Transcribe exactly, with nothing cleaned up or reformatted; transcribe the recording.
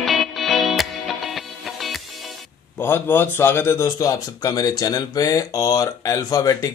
बहुत बहुत स्वागत है दोस्तों आप सबका मेरे चैनल पे। और अल्फाबेटिक।